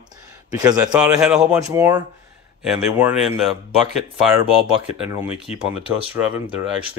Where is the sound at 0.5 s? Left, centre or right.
Centre.